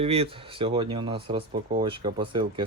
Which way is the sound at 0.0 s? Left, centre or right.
Centre.